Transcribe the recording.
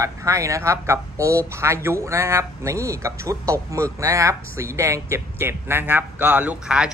จัดให้นะครับกับโปรพายุนะครับนี่กับชุดตกหมึกนะครับ สีแดงเจ็บๆนะครับ ก็ลูกค้า